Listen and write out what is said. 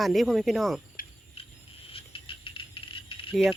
านเด้พ่อแม่พี่น้อง เรียก